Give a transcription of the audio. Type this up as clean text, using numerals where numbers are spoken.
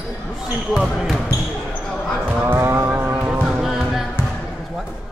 Which team do I play? What?